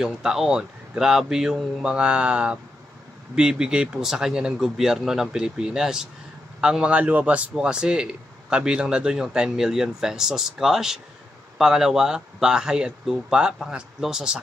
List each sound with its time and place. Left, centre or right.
0.0 s a man's voice: centre